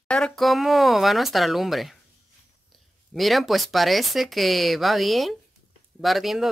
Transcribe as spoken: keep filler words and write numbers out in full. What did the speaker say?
A ver cómo va nuestra lumbre. Miren, pues parece que va bien. Va ardiendo.